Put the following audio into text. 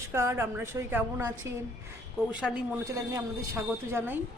নমস্কার, আপনারা সবাই কেমন আছেন? কৌশানী মনোচ্যানেলে আপনাদের স্বাগত জানাই।